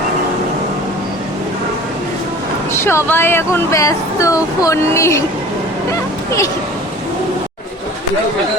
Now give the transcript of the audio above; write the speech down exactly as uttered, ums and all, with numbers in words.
সবাই এখন ব্যস্ত ফোন নিয়ে।